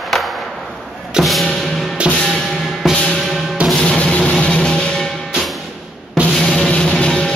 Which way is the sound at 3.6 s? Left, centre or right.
Right.